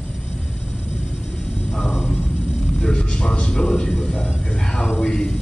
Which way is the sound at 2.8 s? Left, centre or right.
Left.